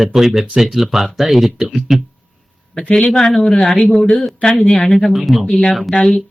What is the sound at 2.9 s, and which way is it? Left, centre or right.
Speech, centre.